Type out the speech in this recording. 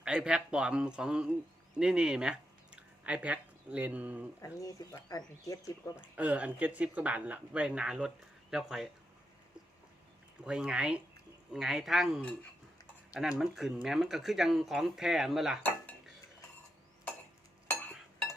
ไอแพ็คปลอมของนี่นี่ไหม ไอแพ็คเลน อัน20 บาทอัน70กว่าบาท เออ อัน70กว่าบาทละไว้หน้ารถแล้วข่อย หงายทาง อันนั้นมันขึ้นแหมมันก็คือจังของแท้เมื่อล่ะ